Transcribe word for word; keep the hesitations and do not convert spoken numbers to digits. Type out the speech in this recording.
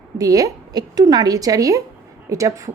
দিয়ে একটু নাড়িয়ে চাড়িয়ে এটা।